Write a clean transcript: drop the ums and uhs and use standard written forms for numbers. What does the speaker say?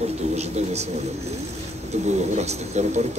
В ожидании самолета. Это было в разных аэропортах.